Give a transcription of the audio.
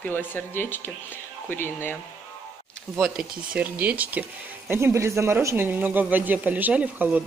Купила сердечки куриные. Вот эти сердечки. Они были заморожены, немного в воде полежали в холодной.